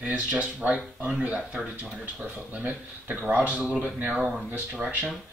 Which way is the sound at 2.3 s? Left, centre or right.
Right.